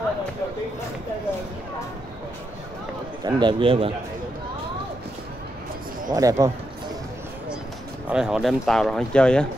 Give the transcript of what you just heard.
Cảnh đẹp ghê bạn. Quá đẹp không? Ở đây họ đem tàu rồi họ chơi á.